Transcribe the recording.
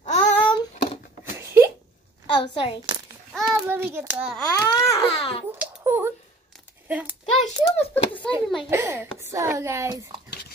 Oh, sorry. Let me get the, Guys, she almost put the slime in my hair. So, guys.